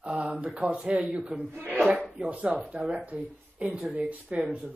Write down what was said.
Because here you can get yourself directly into the experience of